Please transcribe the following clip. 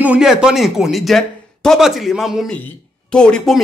Ilé ẹ̀tọ́ ní nǹkan ò ní jẹ́. Tó bá ti lè máa mú mi yìí tó rí pómi.